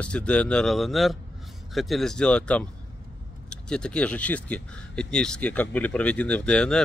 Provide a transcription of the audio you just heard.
ДНР, ЛНР. Хотели сделать там те такие же чистки этнические, как были проведены в ДНР.